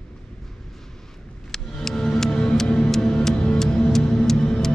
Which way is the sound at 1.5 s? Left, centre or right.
Centre.